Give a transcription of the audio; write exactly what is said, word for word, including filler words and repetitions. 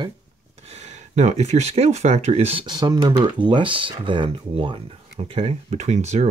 Now, if your scale factor is some number less than one, okay, between zero